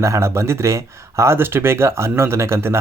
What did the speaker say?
ಹಣ ಬಂದಿದ್ರೆ ಆದಷ್ಟು ಬೇಗ 11ನೇ ಕಂತಿನ.